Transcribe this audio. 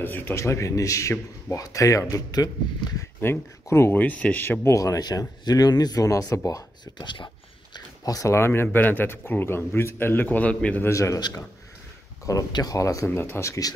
Yurtdoshlar, bu yerda eshigi bor, tayyor turibdi. Круговой сетка bo'lgan ekan. Зеленый zonasi bor, yurtdoshlar. Paxsalar ham yana baland etib qurilgan, 150 kvadrat metrda joylashgan. Korobka holatida tashqi ishlar.